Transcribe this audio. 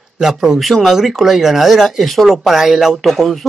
La producción agrícola y ganadera es solo para el autoconsumo.